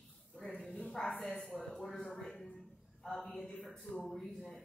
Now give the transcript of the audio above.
We're gonna do a new process where the orders are written via a different tool. We're using